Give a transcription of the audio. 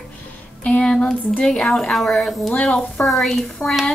And let's dig out our little furry friend.